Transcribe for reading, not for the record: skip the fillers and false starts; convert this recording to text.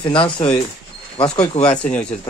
Финансовый, во сколько вы оцениваете этот